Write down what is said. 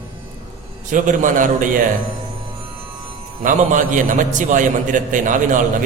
சிவபெருமானாருடைய நாமமாகிய நமச்சிவாய மந்திரத்தை நாவினால்.